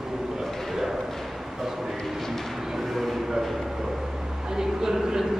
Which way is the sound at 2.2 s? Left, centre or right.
Centre.